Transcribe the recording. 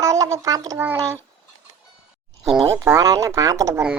வழியில போய் பார்த்துட்டு போங்களேன். என்னது, போகிற வழியில பார்த்துட்டு போகணுமா?